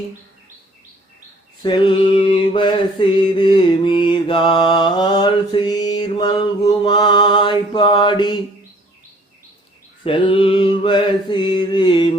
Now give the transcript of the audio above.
செல்வ சிறுமீர்கால் சீர்மல்குமாய்ப்பாடி செல்வ சிறு.